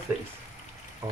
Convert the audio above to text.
6.